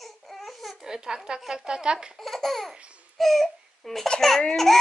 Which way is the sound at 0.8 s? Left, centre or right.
Centre.